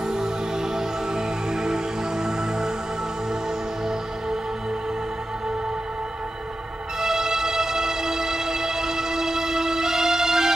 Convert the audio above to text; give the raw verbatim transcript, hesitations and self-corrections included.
(no speech)